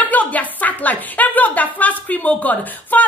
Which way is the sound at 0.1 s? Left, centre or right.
Left.